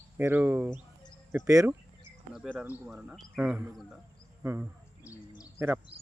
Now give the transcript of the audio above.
మీరు, మీ పేరు? నా పేరు అరుణ్ కుమార్ అన్న, జమ్మికుంట. మీరు.